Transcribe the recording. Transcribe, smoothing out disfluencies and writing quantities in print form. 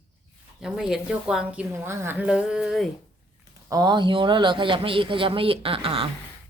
ยังไม่เห็นเจ้ากวางกินหัวอาหารเลย อ๋อหิวแล้วเหรอขยับมาอีกขยับมาอีกอ่ะอ่ะ